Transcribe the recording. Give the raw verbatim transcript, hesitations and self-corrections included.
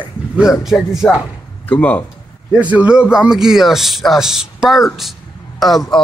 Look, check this out. Come on. Just a little bit. I'm gonna give you a, a spurt of.